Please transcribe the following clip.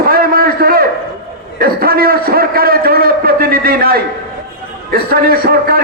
6 মাস ধরে স্থানীয় সরকারের জনপ্রতিনিধি নাই। স্থানীয় সরকার।